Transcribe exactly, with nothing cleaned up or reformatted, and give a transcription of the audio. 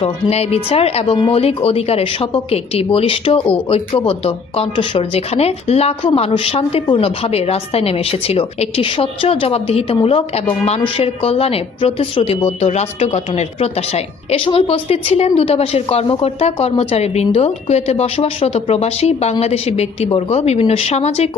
ন্যায় বিচার এবং মৌলিক অধিকারের সপক্ষে একটি বলিষ্ঠ ও ঐক্যবদ্ধ কণ্ঠস্বর, যেখানে লাখো মানুষ শান্তিপূর্ণভাবে রাস্তায় নেমে এসেছিল একটি স্বচ্ছ, জবাবদিহিতামূলক এবং মানুষের কল্যাণে প্রতিশ্রুতিবদ্ধ রাষ্ট্র গঠনের প্রত্যাশায়। এ সময় উপস্থিত ছিলেন দূতাবাসের কর্মকর্তা কর্মচারীবৃন্দ, কুয়েতে বসবাসরত প্রবাসী বাংলাদেশি ব্যক্তিবর্গ, বিভিন্ন সামাজিক।